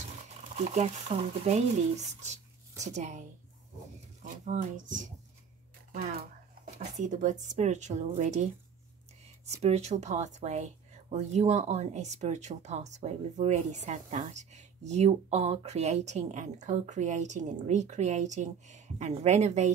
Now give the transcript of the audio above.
We get from the bay leaves today. All right. Wow. I see the word spiritual already. Spiritual pathway. Well, you are on a spiritual pathway. We've already said that. You are creating and co-creating and recreating and renovating.